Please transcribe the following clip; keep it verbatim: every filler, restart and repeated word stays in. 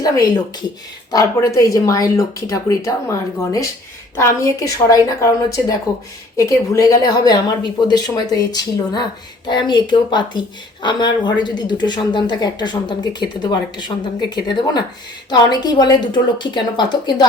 এই লক্ষ্মী, তারপরে তো এই যে মায়ের লক্ষ্মী ঠাকুর, এটা মার গণেশ। তা আমি একে সরাই না, কারণ হচ্ছে দেখো একে ভুলে গেলে হবে, আমার বিপদের সময় তো এ ছিল না, তাই আমি একেও পাতি। আমার ঘরে যদি দুটো সন্তান থাকে, একটা সন্তানকে খেতে দেবো, আরেকটা সন্তানকে খেতে দেবো না। তো অনেকেই বলে দুটো লক্ষ্মী কেন পাতো, কিন্তু।